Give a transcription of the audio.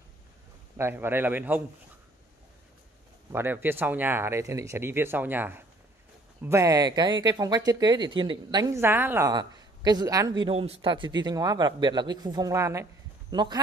Đây, và đây là bên hông. Và đây là phía sau nhà, đây Thiên Định sẽ đi phía sau nhà. Về cái phong cách thiết kế thì Thiên Định đánh giá là cái dự án Vinhomes Star City Thanh Hóa và đặc biệt là cái khu Phong Lan ấy, nó khá.